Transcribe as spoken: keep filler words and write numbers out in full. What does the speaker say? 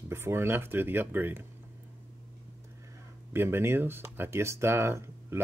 Before and after the upgrade. Bienvenidos, aquí está.